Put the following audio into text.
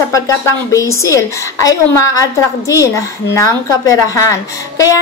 Sapagkat ang basil ay uma-attract din ng kaperahan. Kaya